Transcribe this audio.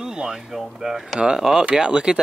Line going back. Oh, yeah, look at that.